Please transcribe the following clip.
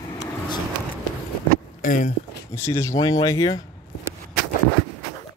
And you see this ring right here?